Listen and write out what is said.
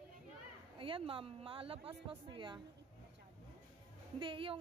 Ayan, ma'am, maalabas pa siya. Hindi, yung